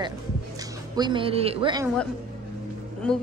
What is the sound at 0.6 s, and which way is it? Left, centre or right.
Speech, centre.